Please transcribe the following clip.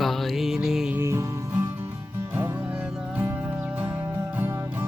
পাইনি। অবহেলা।